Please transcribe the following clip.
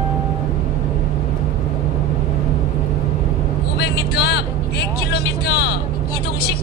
500m 앞 100km 이동식.